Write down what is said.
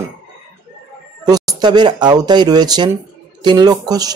প্রস্তাবের আওতায় রয়েছেন 3 লক্ষ।